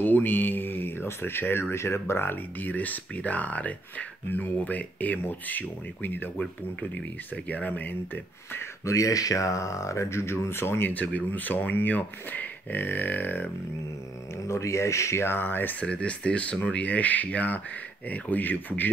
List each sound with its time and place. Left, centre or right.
0.0 s speech: left
7.4 s speech: left
8.8 s speech: left
14.5 s speech: left
15.8 s speech: centre